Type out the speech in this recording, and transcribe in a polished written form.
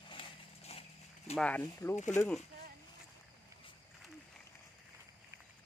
บานพลูพลึง